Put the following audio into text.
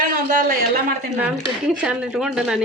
ಒಂದಲ್ಲ, ಎಲ್ಲ ಮಾಡ್ತೀನಿ. ನಾನು ಕುಕ್ಕಿಂಗ್ ಚಾನಲ್ ಇಟ್ಕೊಂಡು ನಾನು.